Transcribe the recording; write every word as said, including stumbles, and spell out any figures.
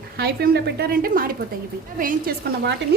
High ఫ్లేమ్లో పెట్టారంటే మాడిపోతాయి ఇవి. వేయించేసుకున్న వాటిని.